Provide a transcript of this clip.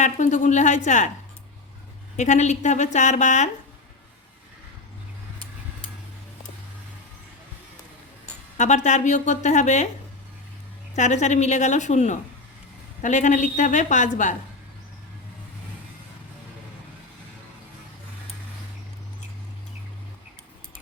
8 পর্যন্ত গুনলে হয় 4। এখানে লিখতে হবে 4 বার। আবার 4 বিয়োগ করতে হবে, 4-এ 4 মিলে গেল 0, তাহলে এখানে লিখতে হবে 5 বার।